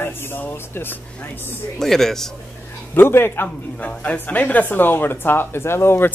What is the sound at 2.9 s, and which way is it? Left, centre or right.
Speech, left.